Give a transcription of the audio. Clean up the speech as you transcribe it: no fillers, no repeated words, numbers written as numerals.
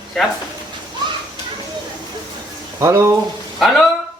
Saheb. Hello. Hello.